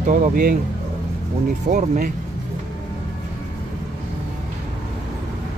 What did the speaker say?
Todo bien uniforme.